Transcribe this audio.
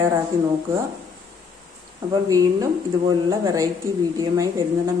തയ്യാറാക്കി നോക്കുക. അപ്പോൾ വീണ്ടും ഇതുപോലുള്ള വെറൈറ്റി വീഡിയോയുമായി വരുന്നിടം.